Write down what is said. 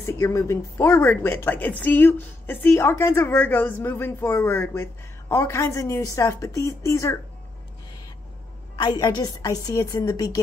That you're moving forward with. Like, I see all kinds of Virgos moving forward with all kinds of new stuff, but these are, I see it's in the beginning.